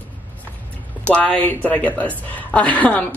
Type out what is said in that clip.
Why did I get this?